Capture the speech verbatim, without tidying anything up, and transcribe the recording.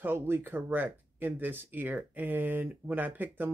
Totally correct in this ear. And when I picked them